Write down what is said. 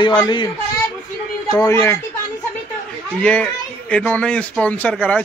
वाली तो ये इन्होंने स्पॉन्सर करा है।